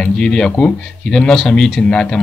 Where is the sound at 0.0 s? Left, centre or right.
Centre.